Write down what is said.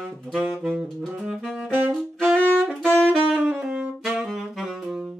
(no speech)